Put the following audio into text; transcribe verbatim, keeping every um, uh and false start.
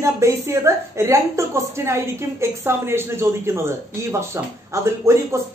Base ചെയ്ത് രണ്ട് question ആയിരിക്കും എക്സാമിനേഷന് ചോദിക്കുന്നത് ഈ വർഷം. അതിൽ ഒരു ക്വസ്റ്റ്യൻ.